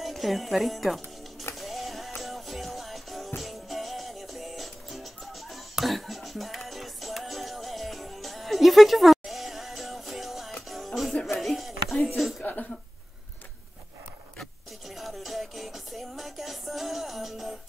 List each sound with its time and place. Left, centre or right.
0.0 s speech: centre
1.6 s music: centre
15.0 s music: centre